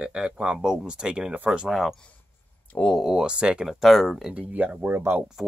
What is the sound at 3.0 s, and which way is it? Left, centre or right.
Speech, centre.